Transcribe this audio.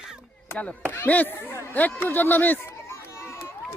গেল। মিস, একটুর জন্য মিস।